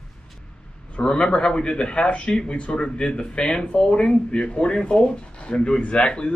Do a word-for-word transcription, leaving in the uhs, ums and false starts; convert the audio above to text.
So remember how we did the half sheet? We sort of did the fan folding, the accordion fold. We're gonna do exactly the